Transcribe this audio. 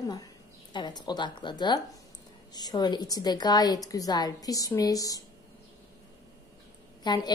Değil mi? Evet, odakladı. Şöyle içi de gayet güzel pişmiş. Yani.